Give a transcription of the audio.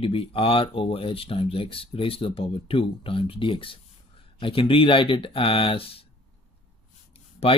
To be r over h times x raised to the power 2 times dx. I can rewrite it as pi.